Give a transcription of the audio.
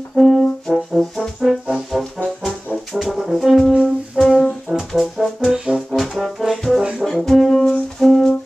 (no speech)